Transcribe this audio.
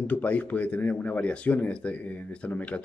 Tu país puede tener alguna variación en esta nomenclatura.